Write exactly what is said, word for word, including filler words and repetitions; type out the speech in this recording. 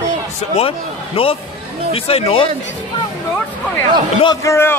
So, what? North? Did you say North? North Korea. North Korea.